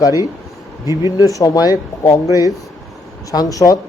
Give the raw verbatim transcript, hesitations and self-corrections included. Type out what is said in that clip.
বিভিন্ন সময়ে কংগ্রেস সাংসদ।